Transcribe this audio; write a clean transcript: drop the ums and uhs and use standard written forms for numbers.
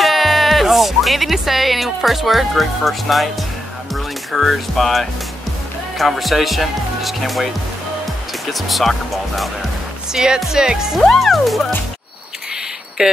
No. Anything to say? Any first words? Great first night. I'm really encouraged by conversation. I just can't wait to get some soccer balls out there. See you at 6. Woo! Good.